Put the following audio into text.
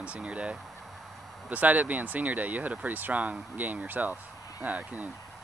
Senior day. Beside it being senior day, you had a pretty strong game yourself. Can you